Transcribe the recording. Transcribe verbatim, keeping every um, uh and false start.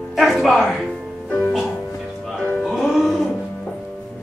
Echt waar. Oh. Echt waar. Oh.